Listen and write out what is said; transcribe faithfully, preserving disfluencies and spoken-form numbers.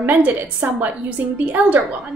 Mended it somewhat using the Elder Wand.